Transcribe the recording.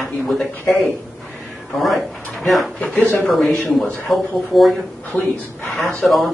With a K. All right. Now, if this information was helpful for you, please pass it on.